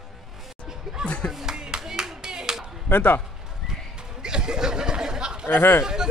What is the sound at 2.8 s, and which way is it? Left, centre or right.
Speech, left.